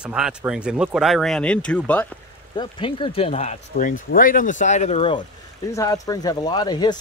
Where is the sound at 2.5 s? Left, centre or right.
Centre.